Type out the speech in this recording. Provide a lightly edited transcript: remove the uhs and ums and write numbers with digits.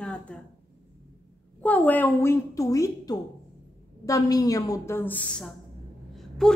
Qual é o intuito da minha mudança? Por